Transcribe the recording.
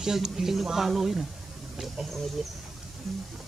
ជើងលើក្បាលលុយណា។